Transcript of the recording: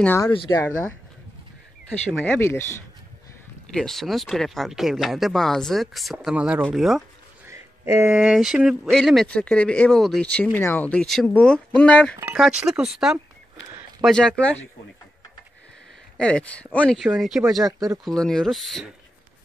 Bina rüzgarda taşımayabilir. Biliyorsunuz prefabrik evlerde bazı kısıtlamalar oluyor. Şimdi 50 metrekare bir ev olduğu için, bina olduğu için bu. Bunlar kaçlık ustam? Bacaklar? 12-12. Evet, 12-12 bacakları kullanıyoruz.